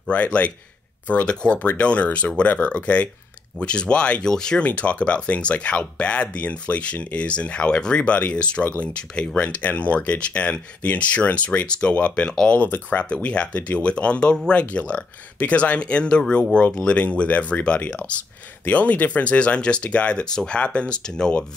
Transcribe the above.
Right? Like for the corporate donors or whatever, okay? Which is why you'll hear me talk about things like how bad the inflation is and how everybody is struggling to pay rent and mortgage and the insurance rates go up and all of the crap that we have to deal with on the regular, because I'm in the real world living with everybody else. The only difference is I'm just a guy that so happens to know a